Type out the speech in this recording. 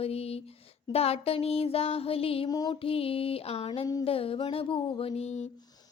दाटणी जाहली मोठी आनंद वनभुवनी.